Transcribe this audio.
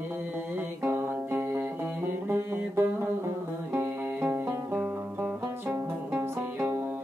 (no speech)